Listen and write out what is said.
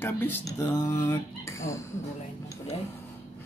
Kabisdak. Oh, gulay mo po ay.